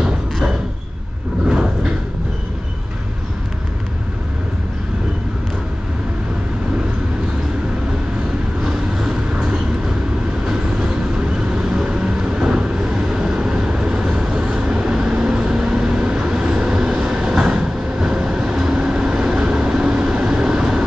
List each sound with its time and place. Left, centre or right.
8.6 s vehicle: centre
10.4 s train: centre
11.6 s vehicle: right